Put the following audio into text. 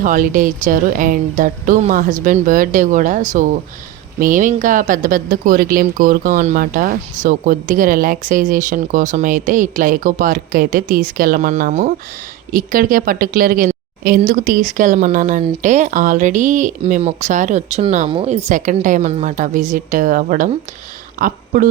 Holiday ఇచ్చారు. And that మా husband birthday కూడా. సో మేము ఇంకా పెద్ద పెద్ద కోరికలు ఏం కోరుకోమన్నమాట. సో కొద్దిగా రిలాక్సైజేషన్ కోసం అయితే ఇట్లా ఎకో పార్క్ అయితే తీసుకెళ్ళమన్నాము. ఇక్కడికే పర్టికులర్గా ఎందుకు తీసుకెళ్ళమన్నానంటే ఆల్రెడీ మేము ఒకసారి వచ్చున్నాము, ఇది సెకండ్ టైం అనమాట విజిట్ అవ్వడం. అప్పుడు.